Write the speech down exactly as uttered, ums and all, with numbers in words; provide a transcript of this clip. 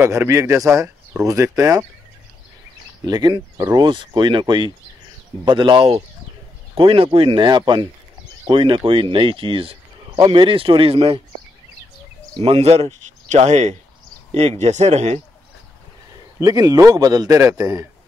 घर भी एक जैसा है, रोज़ देखते हैं आप, लेकिन रोज़ कोई ना कोई बदलाव, कोई ना कोई नयापन, कोई ना कोई नई चीज़। और मेरी स्टोरीज़ में मंज़र चाहे एक जैसे रहें, लेकिन लोग बदलते रहते हैं।